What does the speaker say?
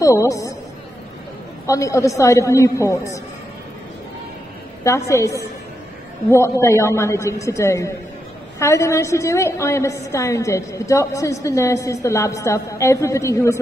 Force on the other side of Newport. That is what they are managing to do. How they manage to do it, I am astounded. The doctors, the nurses, the lab staff, everybody who has